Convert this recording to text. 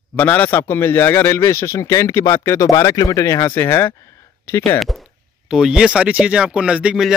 बनारस आपको मिल जाएगा। Railway station cantt की बात करें तो 12 किलोमीटर यहाँ से है, ठीक है। तो ये सारी चीज़ें आपको नज़दीक मिल जाएंगी।